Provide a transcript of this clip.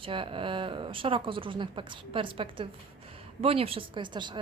Szeroko z różnych perspektyw, bo nie wszystko jest też